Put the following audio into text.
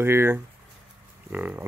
Here. I'm